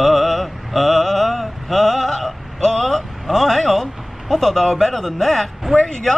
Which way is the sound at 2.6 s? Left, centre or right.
Centre.